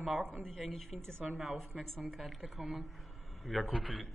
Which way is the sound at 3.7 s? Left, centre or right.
Right.